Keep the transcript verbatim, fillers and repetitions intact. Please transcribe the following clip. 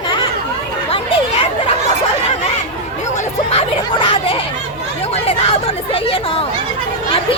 வண்டி ஏத்துறப்ப சொல்றாங்க, இவங்களை சும்மா விடக்கூடாது, இவங்களை ஏதாவது ஒண்ணு செய்யணும். அப்படின்னு.